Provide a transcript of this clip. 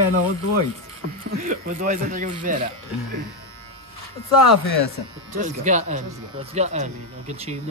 أنا ودويت. ودويت تعجب البارح. صافي يا سن. تسقى امين، تسقى امين، قلت شي.